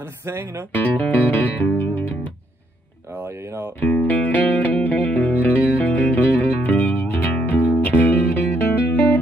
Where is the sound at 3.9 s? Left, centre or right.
Left.